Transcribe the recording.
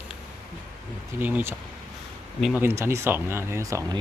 ที่นี่มีอันนี้มาเป็นชั้นที่สองนะชั้นที่สองอันนี้